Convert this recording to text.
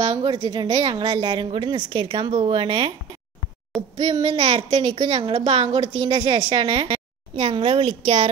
Bank കൊടുത്തിട്ടുണ്ട്. ഞങ്ങളെല്ലാവരും കൂടി നിസ്കരിക്കാൻ പോവുകയാണ്. ഉപ്പയും ഉമ്മയും നേരത്തെ എണീക്കും. ഞങ്ങൾ ബാങ്ക് കൊടുത്തതിന്റെ ശേഷമാണ് ഞങ്ങളെ വിളിക്കാറ്.